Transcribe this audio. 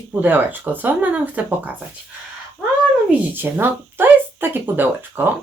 Pudełeczko, co ona nam chce pokazać? A no widzicie, no to jest takie pudełeczko.